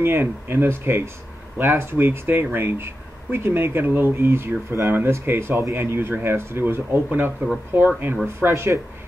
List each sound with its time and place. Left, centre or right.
0.0 s speech: right
8.4 s speech: right